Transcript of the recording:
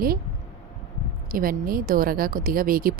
ఇవన్నీ దోరగా కొద్దిగా వేగిపోవాలి.